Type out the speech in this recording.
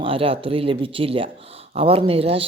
ആ രാത്രി ലഭിച്ചില്ല. അവർ നിരാശ.